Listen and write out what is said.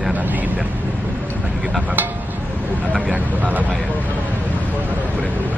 Nanti indah lagi kita bangun. Datang ya ke Kota Lama ya.